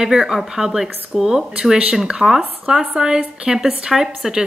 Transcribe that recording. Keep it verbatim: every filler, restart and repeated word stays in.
Private or public school, tuition costs, class size, campus type such as